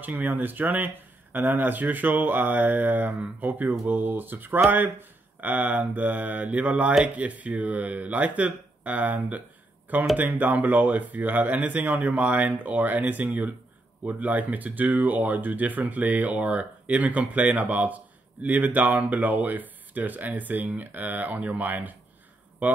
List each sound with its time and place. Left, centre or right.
0.0 s speech: right